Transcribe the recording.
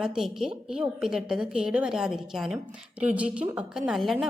നാളത്തേക്ക് ഈ ഉപ്പിലിട്ടത് കേടുവരാതിരിക്കാനും രുചിക്കും ഒക്കെ നല്ലെണ്ണ.